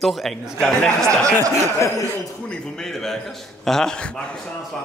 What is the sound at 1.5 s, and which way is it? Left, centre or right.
Speech, left.